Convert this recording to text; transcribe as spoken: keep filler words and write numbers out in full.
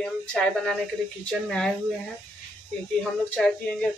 हम चाय बनाने के लिए किचन में आए हुए हैं क्योंकि हम लोग चाय पियेंगे।